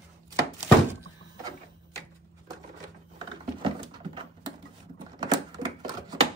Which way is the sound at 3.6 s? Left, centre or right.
Centre.